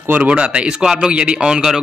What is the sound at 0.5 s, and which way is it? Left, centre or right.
Speech, centre.